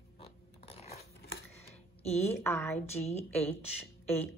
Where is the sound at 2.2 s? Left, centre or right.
Centre.